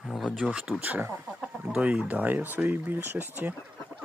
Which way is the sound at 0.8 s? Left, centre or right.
Right.